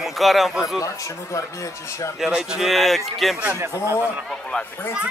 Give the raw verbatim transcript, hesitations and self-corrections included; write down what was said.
Mâncare am văzut. Și nu doar mie, ci și Iar aici e camping. Vouă, băieții.